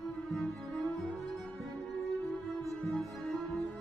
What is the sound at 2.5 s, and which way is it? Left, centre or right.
Music, centre.